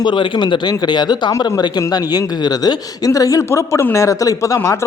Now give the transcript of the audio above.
வரைக்கும் இந்த ட்ரெயின் கிடையாது, தாம்பரம் வரைக்கும் தான் இயங்குகிறது. இந்த ரயில் புறப்படும் நேரத்தில் இப்போ தான் மாற்றம்.